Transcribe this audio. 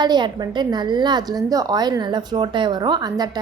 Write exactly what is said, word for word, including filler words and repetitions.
Add பண்ணிட்டு நல்லா அதுலேருந்து ஆயில் நல்லா ஃப்ளோட்டாகி வரும். அந்த டைம்.